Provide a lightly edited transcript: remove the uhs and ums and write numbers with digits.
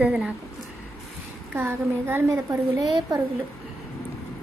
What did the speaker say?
నాకు. కాక మేఘాల మీద పరుగులే పరుగులు.